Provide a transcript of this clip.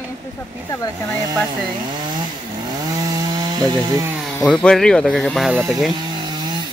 Esta sopita para que nadie pase ahí. Vaya, sí. Hoy por arriba toca que pasar la pequeña.